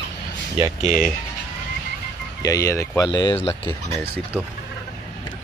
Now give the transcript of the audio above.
Ya que ya hallé de cuál es la que necesito.